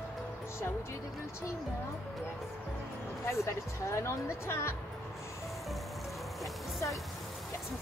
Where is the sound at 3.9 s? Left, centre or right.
Left.